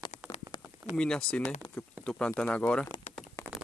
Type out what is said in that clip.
O mini AC, né? Que eu tô plantando agora.